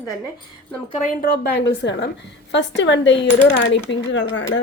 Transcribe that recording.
തന്നെ നമുക്ക് rain drop bangles കാണാം. ഫസ്റ്റ് വൺ ഈ ഒരു റാണി പിങ്ക് കളറാണ്.